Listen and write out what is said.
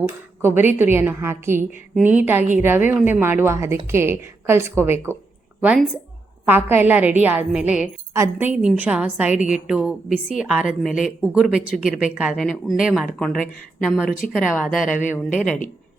ಕೊಬ್ಬರಿ ತುರಿಯನ್ನು ಹಾಕಿ ನೀಟಾಗಿ ರವೆ ಉಂಡೆ ಮಾಡುವ ಹದಕ್ಕೆ ಕಲಿಸ್ಕೋಬೇಕು. ಒನ್ಸ್ ಪಾಕ ಎಲ್ಲ ರೆಡಿ ಆದಮೇಲೆ 15 ನಿಮಿಷ ಸೈಡ್ಗಿಟ್ಟು ಬಿಸಿ ಆರದ್ಮೇಲೆ ಉಗುರು ಬೆಚ್ಚಗಿರಬೇಕಾದ್ರೇ ಉಂಡೆ ಮಾಡಿಕೊಂಡ್ರೆ ನಮ್ಮ ರುಚಿಕರವಾದ ರವೆ ಉಂಡೆ ರೆಡಿ.